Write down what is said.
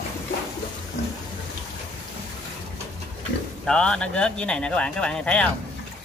Đó, nó rớt dưới này nè các bạn, các bạn thấy không?